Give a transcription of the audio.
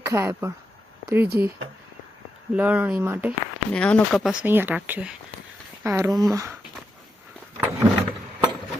ખાય પણ ત્રીજી લણણી માટે. ને આનો કપાસ અહીંયા રાખ્યો આ રૂમમાં.